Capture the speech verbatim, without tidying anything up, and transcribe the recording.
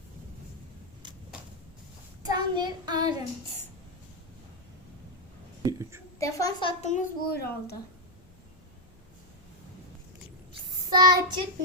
Alexander Arnold. Üç. Defans hattımız böyle oldu. Sağ açık.